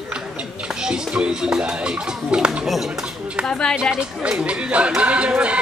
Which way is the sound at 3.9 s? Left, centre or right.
Centre.